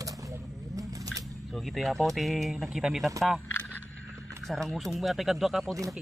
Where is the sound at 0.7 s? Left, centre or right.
Right.